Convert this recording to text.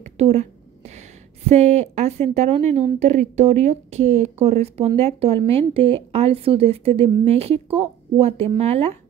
Lectura. Se asentaron en un territorio que corresponde actualmente al sudeste de México, Guatemala.